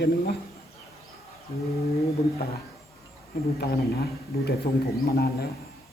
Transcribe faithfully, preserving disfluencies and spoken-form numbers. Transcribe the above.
นึงเนาะ โอ้เบิ่งตา ให้ดูตาหน่อยนะ ดูแต่ทรงผมมานานแล้ว